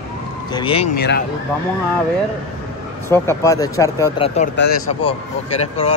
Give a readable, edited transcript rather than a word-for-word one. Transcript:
Qué bien, mira, vamos a ver. ¿Sos capaz de echarte otra torta de esa vos? ¿O querés probar?